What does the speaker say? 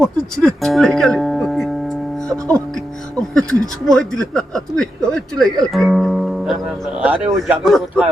আমাকে ছেড়ে চলে গেলে তুমি। আমাকে তুমি সময় দিলে না, তুমি এভাবে চলে গেলে। না না না, আরে ও যাবে কোথায়?